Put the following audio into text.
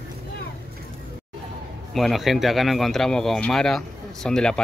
Bueno, gente, acá nos encontramos con Mara, son de la